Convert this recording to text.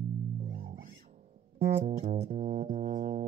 (no speech)